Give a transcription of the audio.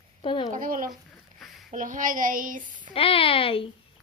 কথা বলো। কথা বলো, বলো হাই গাইস। এই।